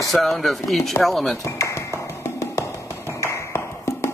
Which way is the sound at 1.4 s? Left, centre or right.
Left.